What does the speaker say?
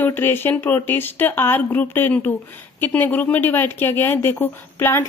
Nutrition protist are grouped into, कितने group में divide किया गया है? देखो, प्लांट।